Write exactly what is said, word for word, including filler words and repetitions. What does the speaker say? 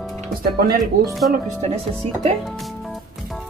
Usted pone el gusto, lo que usted necesite.